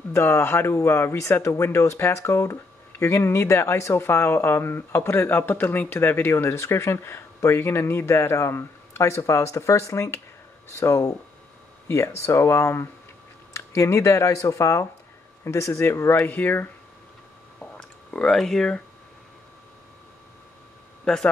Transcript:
The how to reset the Windows passcode. You're gonna need that ISO file. I'll put the link to that video in the description, but you're gonna need that ISO file. It's the first link. So yeah, so you're gonna need that ISO file, and this is it right here. Right here. That's the